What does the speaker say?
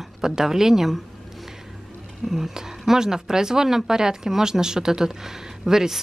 под давлением. Вот. Можно в произвольном порядке, можно что-то тут